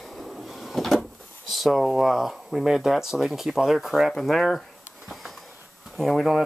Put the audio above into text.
So we made that so they can keep all their crap in there, and we don't have